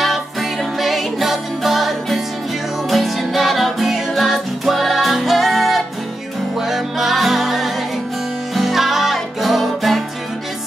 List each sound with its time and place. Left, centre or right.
0.0 s music: centre